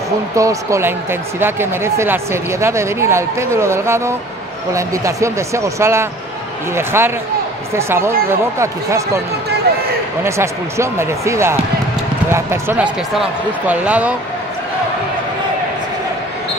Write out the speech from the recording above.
Juntos con la intensidad que merece la seriedad de venir al Pedro Delgado con la invitación de Segosala y dejar este sabor de boca quizás con esa expulsión merecida de las personas que estaban justo al lado.